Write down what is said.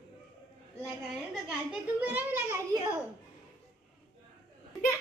लगाने तो गाल पे, तुम मेरा भी लगा दियो।